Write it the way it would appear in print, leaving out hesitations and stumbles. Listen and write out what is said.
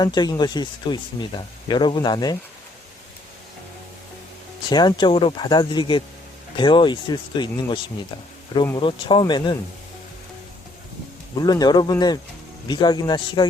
제한적인 것일 수도 있습니다. 여러분 안에 제한적으로 받아들이게 되어 있을 수도 있는 것입니다. 그러므로 처음에는 물론 여러분의 미각이나 시각이